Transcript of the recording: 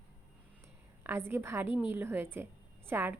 আজকে ভারী মিল হয়েছে। 4।